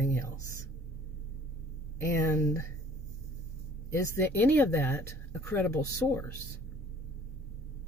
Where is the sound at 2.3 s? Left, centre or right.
Centre.